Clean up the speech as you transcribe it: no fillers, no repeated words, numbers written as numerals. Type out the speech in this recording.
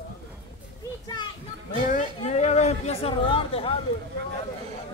Media vez empieza a rodar, déjalo.